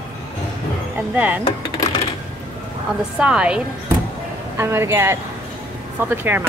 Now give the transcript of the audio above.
And then on the side, I'm gonna get salted caramel.